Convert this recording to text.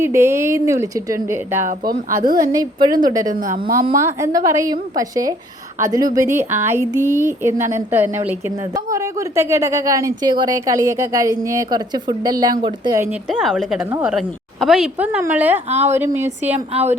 Day എന്ന് വിളിച്ചിട്ടുണ്ട് കേട്ടോ. അപ്പം അത് തന്നെ ഇപ്പോഴും തുടരുന്നു. അമ്മ അമ്മ എന്ന് പറയും, പക്ഷേ അതിലുപരി ആയിദി എന്നാണ് കേട്ടോ എന്നെ വിളിക്കുന്നത്. അപ്പം കുറേ കുരുത്തക്കേടൊക്കെ കാണിച്ച് കുറേ കളിയൊക്കെ കഴിഞ്ഞ് കുറച്ച് ഫുഡെല്ലാം കൊടുത്തു കഴിഞ്ഞിട്ട് അവൾ കിടന്ന് ഉറങ്ങി. അപ്പോൾ ഇപ്പം നമ്മൾ ആ ഒരു മ്യൂസിയം, ആ ഒരു